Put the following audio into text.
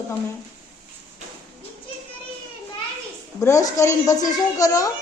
તમે બ્રશ કરીને પછી શું કરો?